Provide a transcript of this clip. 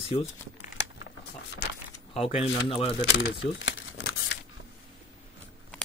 Ratios. How can you learn our other TV ratios?